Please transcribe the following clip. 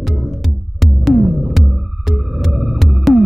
(no speech)